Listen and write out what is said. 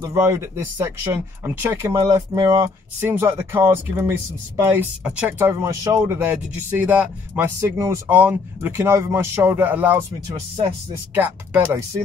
The road at this section. I'm checking my left mirror. Seems like the car's giving me some space. I checked over my shoulder there. Did you see that? My signal's on. Looking over my shoulder allows me to assess this gap better. You see